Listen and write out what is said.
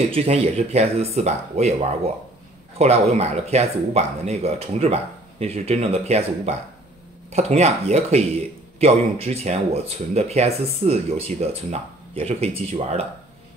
之前也是 PS4版，我也玩过，后来我又买了 PS5版的那个重置版，那是真正的 PS5版，它同样也可以调用之前我存的 PS4游戏的存档，也是可以继续玩的。